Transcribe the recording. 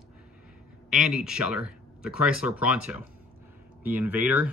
And each other. The Chrysler Pronto. The Invader.